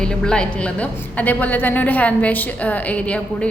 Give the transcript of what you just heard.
Available ആയിട്ടുള്ളത്. അതേപോലെ തന്നെ ഒരു hand wash area കൂടി.